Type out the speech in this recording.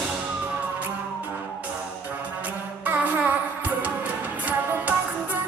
อ่าฮะ